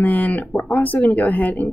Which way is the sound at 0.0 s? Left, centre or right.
Left.